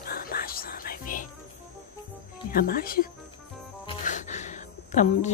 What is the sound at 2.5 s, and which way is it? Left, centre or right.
Speech, left.